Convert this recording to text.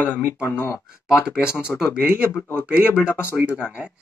Meet பண்ணணும், பார்த்து பேசணும்னு சொல்லிட்டு ஒரு பெரிய பில்டப்பாக சொல்லிட்டு இருக்காங்க.